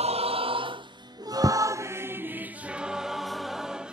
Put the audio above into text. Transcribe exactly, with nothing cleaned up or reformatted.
Loving each other.